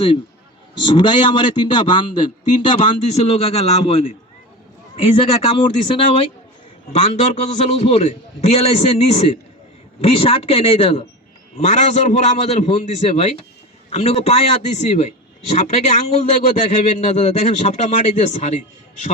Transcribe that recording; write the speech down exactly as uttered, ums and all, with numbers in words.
ছুড়াই আমারে তিনটা বান দেন, তিনটা বান দিছিল কাকা, লাভ হয়নি। এই জায়গা কামড় দিছে না ভাই, বান্দর কথা ছিল উপরে, দিয়ে লাইছে নিচে, বিষ আটকায় নাই দাদা। মারা যাওয়ার পর আমাদের ফোন দিছে ভাই, আপনি পায়ে হাত দিছি ভাই, সাপটাকে আঙ্গুল দেখো দেখাবেন না দাদা, দেখেন সাপটা মাটিতে ছাড়ি।